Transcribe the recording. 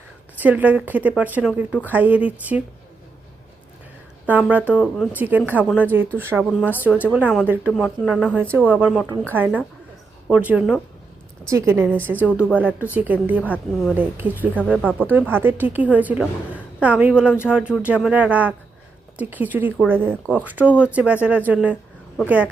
ছেলেটাকে খেতে পারছে না, ওকে একটু খাইয়ে দিচ্ছি। তা আমরা তো চিকেন খাবো না, যেহেতু শ্রাবণ মাস চলছে বলে আমাদের একটু মটন আনা হয়েছে। ও আবার মটন খায় না, ওর জন্য চিকেন এনেছে যে ও দুবেলা একটু চিকেন দিয়ে ভাত মানে খিচুড়ি খাবে। বা প্রথমে ভাতের ঠিকই হয়েছিল, তা আমি বললাম ঝড় ঝুট ঝামেলা রাখ, তুই খিচুড়ি করে দে। কষ্টও হচ্ছে বেচারার জন্য, ওকে।